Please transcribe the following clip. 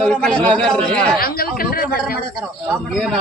ಅಂಗವಿಕಲರ.